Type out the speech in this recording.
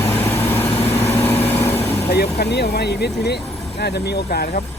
ขยับคันนี้ออกมาอีกนิดทีนี้ น่าจะมีโอกาสครับ